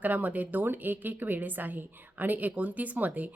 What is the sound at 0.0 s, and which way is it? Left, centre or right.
A woman's voice, right.